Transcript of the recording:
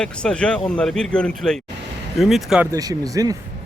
Kısaca onları bir görüntüleyeyim. Ümit kardeşimizin.